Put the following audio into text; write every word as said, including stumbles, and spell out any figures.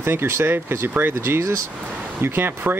Think you're saved because you prayed to Jesus? You can't pray.